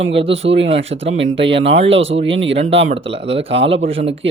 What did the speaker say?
சூரிய நட்சத்திரம். இன்றைய நாளில் சூரியன் இரண்டாம் இடத்துல, அதாவது காலபுருஷனுக்கு